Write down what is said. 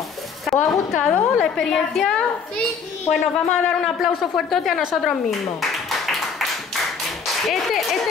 ¿Os ha gustado la experiencia? Sí. Pues nos vamos a dar un aplauso fuertote a nosotros mismos. Este